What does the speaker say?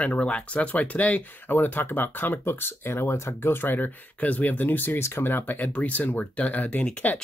Trying to relax. So that's why today I want to talk about comic books and I want to talk Ghost Rider because we have the new series coming out by Ed Brisson where Danny Ketch